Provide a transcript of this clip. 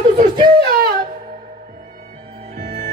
Todos os dias.